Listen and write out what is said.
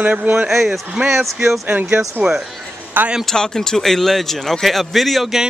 Everyone, hey, it's Mad Skillz, and guess what? I am talking to a legend, okay? A video game